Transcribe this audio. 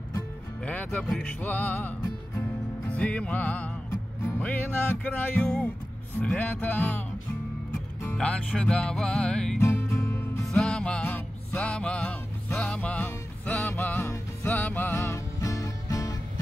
Это пришла зима, мы на краю света. Дальше давай сама, сама, сама, сама, сама.